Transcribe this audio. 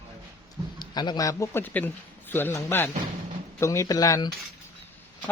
หันออกมาปุ๊บก็จะเป็นสวนหลังบ้าน ตรงนี้เป็นลาน